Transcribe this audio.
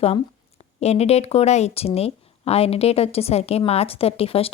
End date కూడా ఇచ్చింది. ఆ ఎండ్ డేట్ వచ్చేసరికి మార్చ్ 31.